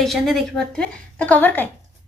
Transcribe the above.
ଦେଇଛନ୍ତି, ଦେଖିପାରୁଥିବେ। ତ କଭର କାଇଁ?